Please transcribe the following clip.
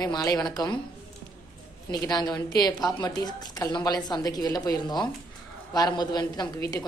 மாலை வணக்கம். இன்றைக்கி நாங்கள் வந்துட்டு பாப்பமட்டி கல்லம்பாளையம் சந்தைக்கு வெளில போயிருந்தோம். வரும்போது வந்துட்டு நமக்கு வீட்டுக்கு.